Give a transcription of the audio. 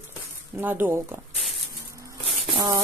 Надолго.